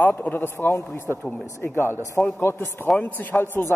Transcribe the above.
Oder das Frauenpriestertum ist, egal. Das Volk Gottes träumt sich halt so